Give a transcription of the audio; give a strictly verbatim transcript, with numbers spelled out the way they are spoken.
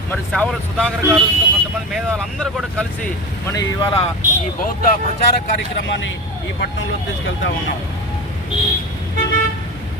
మరి శావల సుధాకర్ గారు, ఇంకా కొంతమంది మేధావులు అందరూ కూడా కలిసి మన ఇవాళ ఈ బౌద్ధ ప్రచార కార్యక్రమాన్ని ఈ పట్టణంలో తీసుకెళ్తా ఉన్నాం.